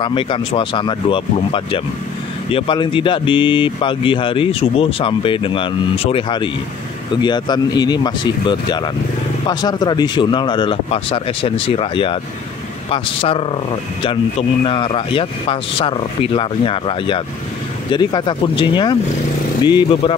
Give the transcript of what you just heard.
Meramaikan suasana 24 jam. Ya paling tidak di pagi hari subuh sampai dengan sore hari kegiatan ini masih berjalan. Pasar tradisional adalah pasar esensi rakyat, pasar jantungnya rakyat, pasar pilarnya rakyat. Jadi kata kuncinya di beberapa